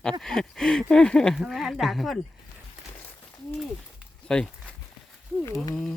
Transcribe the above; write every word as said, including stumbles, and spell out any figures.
เอาไปหันด่าคน นี่ ใส่ นี่ อื